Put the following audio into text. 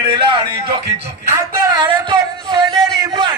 Láàrin ijọ́ kejì. Agbára rẹ tó sọ eléré ibú.